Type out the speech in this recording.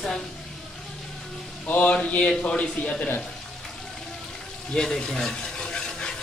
और ये थोड़ी सी अदरक, ये देखें आप।